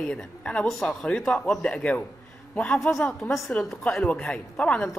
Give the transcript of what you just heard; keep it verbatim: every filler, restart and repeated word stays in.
يعني أبص على الخريطة وأبدأ أجاوب. محافظة تمثل التقاء الوجهين، طبعا.